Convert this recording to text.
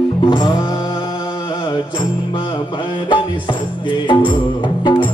जन्म मरण सत्य हो।